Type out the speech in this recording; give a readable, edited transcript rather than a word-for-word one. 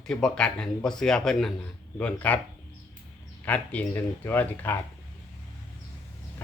ที่บ่กัดนั่นบ่เชื่อเพิ่นนั่นน่ะโดนกัด กัดตีนจนว่าสิขาด